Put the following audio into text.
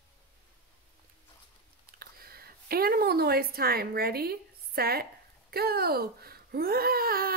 Animal noise time. Ready, set, go.